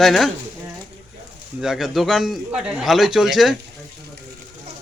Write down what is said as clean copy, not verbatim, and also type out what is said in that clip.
তাই না? যাকে দোকান ভালোই চলছে।